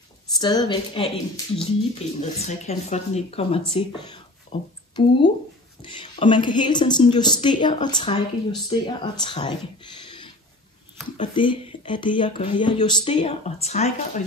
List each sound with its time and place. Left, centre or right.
0.4 s speech: centre
10.0 s a sound: centre
11.1 s speech: centre